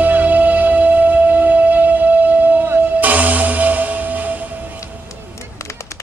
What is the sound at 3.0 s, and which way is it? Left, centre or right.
Music, right.